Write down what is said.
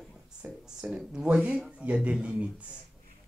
Vous voyez, il y a des limites.